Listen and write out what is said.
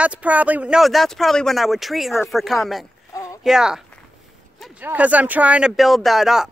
That's probably, no, that's probably when I would treat her for coming. Oh, okay. Yeah. Good job. Because I'm trying to build that up.